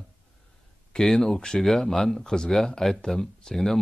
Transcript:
Keyin u kishiga man qizga aytdim, singlim.